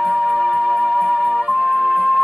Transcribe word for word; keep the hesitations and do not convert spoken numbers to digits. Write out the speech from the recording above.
(no speech)